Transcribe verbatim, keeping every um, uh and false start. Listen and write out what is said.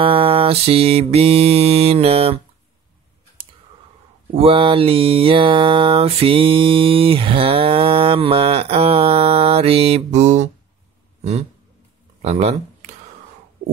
Hasibina waliya fiha ma'aribu. Hmm? Pelan-pelan.